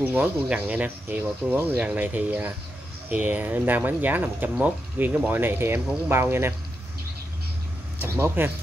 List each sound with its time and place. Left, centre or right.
0.0 s speech: right
0.8 s speech: right
1.8 s speech: centre
8.0 s speech: right